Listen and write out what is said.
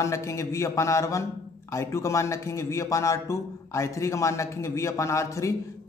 रखेंगे V upon R1, I2 का मान रखेंगे V upon R2, I3 का मान रखेंगे V upon R3।